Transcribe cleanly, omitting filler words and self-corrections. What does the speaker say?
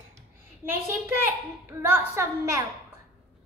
Now she put lots of milk.